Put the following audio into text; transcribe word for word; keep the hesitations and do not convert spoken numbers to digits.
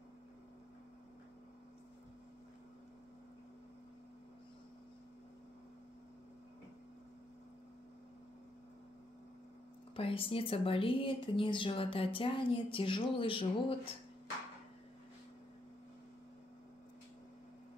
Поясница болит, низ живота тянет, тяжелый живот.